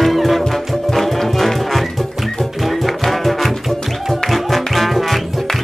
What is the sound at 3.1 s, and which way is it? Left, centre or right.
Music, centre.